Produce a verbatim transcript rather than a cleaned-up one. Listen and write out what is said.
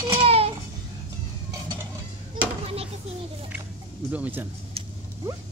Yeay. Tunggu, mau naik ke sini dulu. Duduk macam. Hmm?